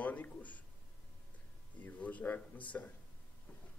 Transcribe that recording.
E vou já começar.